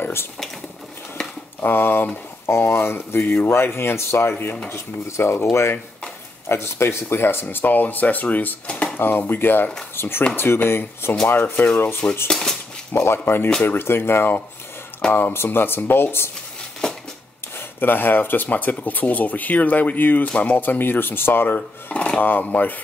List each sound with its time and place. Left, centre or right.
0.0 s mechanisms: left
1.6 s speech: left
4.6 s speech: left
7.5 s speech: left
12.3 s dishes: centre
12.9 s speech: left
16.8 s a sound: centre
17.6 s speech: left
21.5 s speech: left
22.2 s speech: left